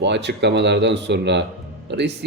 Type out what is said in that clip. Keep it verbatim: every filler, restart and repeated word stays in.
Bu açıklamalardan sonra Hristiyan